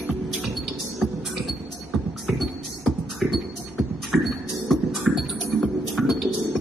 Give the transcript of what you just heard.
(no speech)